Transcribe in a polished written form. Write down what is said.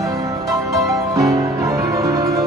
(no speech)